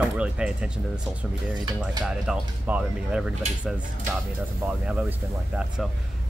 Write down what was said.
Don't really pay attention to the social media or anything like that. It don't bother me. Whatever anybody says about me, it doesn't bother me. I've always been like that. So.